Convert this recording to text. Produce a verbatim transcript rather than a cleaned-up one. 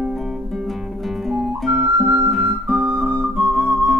(no speech)